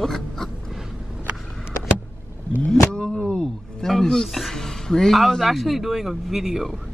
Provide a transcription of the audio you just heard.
Yo, that is crazy. I was actually doing a video.